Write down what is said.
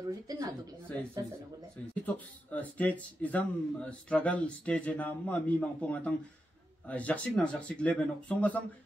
རུ་རི་ཏེ་ན་འདུག་ལེ། ང་ཏང་ས་ས་ནོག་ལེ། ཨི་ཙོགས་སི་ཊེཇ་ཨི་ཙམ་སི་ཊྲ་གལ་སི་ཊེཇ་ན་མ་མི་མང་པོ་ང་ཏང་ཞག་ཞིག་ནང་ཞག་ཞིག་ལེབ་བེ་ནོག། སོང་པ་སང་